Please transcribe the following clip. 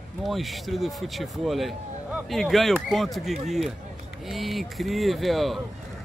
Monstro do futevôlei. E ganha o ponto Guigui. Incrível.